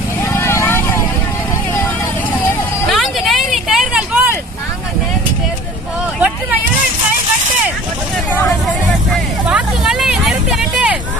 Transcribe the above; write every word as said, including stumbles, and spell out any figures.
நான்கு நேரி தேர்தல் போல் ஒற்றுமையுடன் செயல்பட்டு வாக்குகளை நிறுத்திவிட்டு.